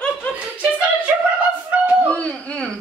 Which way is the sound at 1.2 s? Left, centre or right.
Centre.